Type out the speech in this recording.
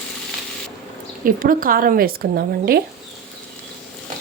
ఇప్పుడు కారం వేసుకుందామండి.